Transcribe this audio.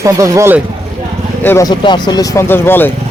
50 বলে, এই বছরটা 48-50 বলে।